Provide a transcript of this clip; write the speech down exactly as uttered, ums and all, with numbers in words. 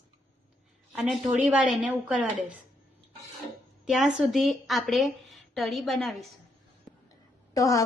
અને થોડી વાર એને ઉકળવા દઈશું. ત્યાં સુધી આપણે તરી બનાવીશું. તો.